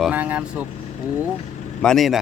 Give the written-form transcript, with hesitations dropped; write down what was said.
มางานศพปู่ มานี่นะ